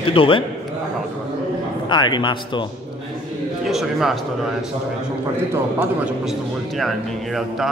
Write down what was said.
Dove? A Padova. Ah, è rimasto? Io sono rimasto, nel senso che sono partito a Padova, ci ho passato molti anni, in realtà.